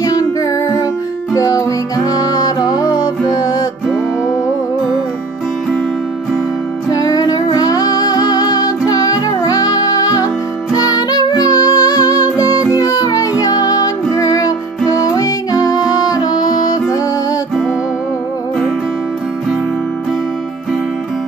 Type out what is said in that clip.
Young girl going out of the door. Turn around, turn around, turn around, and you're a young girl going out of the door.